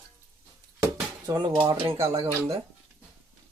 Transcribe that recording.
చూడండి, వాటర్ ఇంకా అలాగే ఉంది.